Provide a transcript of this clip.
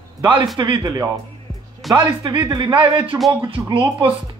Da li ste videli ovo? Da li ste videli najveću moguću glupost?